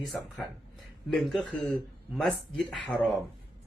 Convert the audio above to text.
ที่สำคัญหนึ่งก็คือมัสยิดฮารอม